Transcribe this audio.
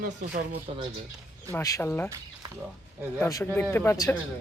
মতন এই যে। মাশাআল্লাহ, দর্শক দেখতে পাচ্ছেন।